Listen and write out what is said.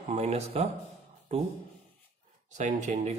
Minus का 2, sign change.